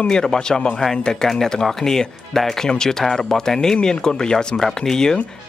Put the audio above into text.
មានរបស់ចង់បង្ហាញទៅកាន់អ្នកទាំងអស់គ្នាដែលខ្ញុំជឿថារបស់ទាំងនេះមានគុណប្រយោជន៍សម្រាប់គ្នាយើង។